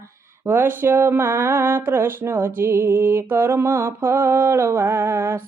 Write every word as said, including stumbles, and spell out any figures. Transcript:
વશમાં કૃષ્ણજી કર્મ ફળવાસ.